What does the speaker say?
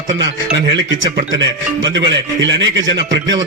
ಮಾತನ್ನ ನಾನು ಹೇಳಕ್ಕೆ ಇಚ್ಛೆ ಪಡ್ತೇನೆ. ಬಂಧುಗಳೇ, ಇಲ್ಲಿ ಅನೇಕ ಜನ ಪ್ರಜ್ಞಾವಂತ.